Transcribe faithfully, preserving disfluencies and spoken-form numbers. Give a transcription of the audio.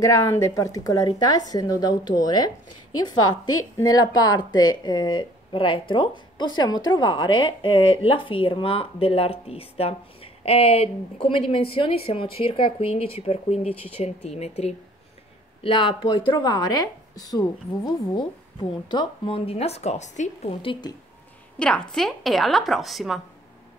Grande particolarità essendo d'autore, infatti nella parte eh, retro possiamo trovare eh, la firma dell'artista. Eh, come dimensioni siamo circa quindici per quindici centimetri. La puoi trovare su w w w punto mondinascosti punto it. Grazie e alla prossima!